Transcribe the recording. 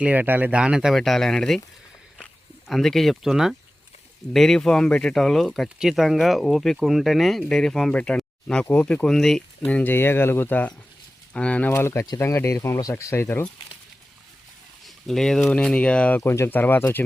పెట్టాలి, దాని ఎంత పెట్టాలి అనేది. అందుకే చెప్తున్నా, డైరీ ఫామ్ పెట్టేటోళ్ళు ఖచ్చితంగా ఓపిక ఉంటేనే డైరీ ఫామ్ పెట్టండి. నాకు ఓపిక ఉంది, నేను చేయగలుగుతా అని అనేవాళ్ళు ఖచ్చితంగా డైరీ ఫామ్లో సక్సెస్ అవుతారు. లేదు నేను ఇక కొంచెం తర్వాత వచ్చి.